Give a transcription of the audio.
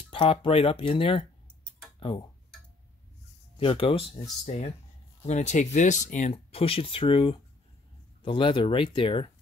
Pop right up in there. Oh, there it goes. It's staying. We're going to take this and push it through the leather right there.